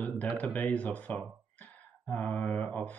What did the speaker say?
Database of